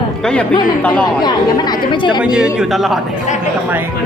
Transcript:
ก็อย่าไปอยู่ตลอด อย่างไงมันอาจจะไม่ใช่ จะมายืนอยู่ตลอดทำไม